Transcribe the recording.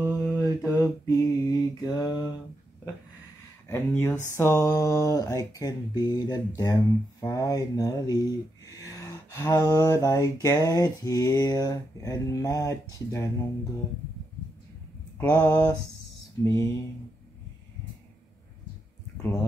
The bigger, and your soul I can be the damn finally. How did I get here and much longer? Close me. Close.